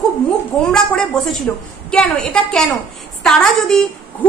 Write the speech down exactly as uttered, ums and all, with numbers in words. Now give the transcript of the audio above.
খুব মুখ গোমড়া করে বসেছিল। কেন এটা কেন? তারা যদি